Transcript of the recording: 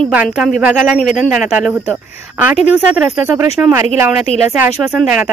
बांधकाम विभागाला निवेदन देण्यात आलं होतं. 8 दिवसात रस्त्याचा प्रश्न मार्गी लावण्यात येईल असे आश्वासन देण्यात.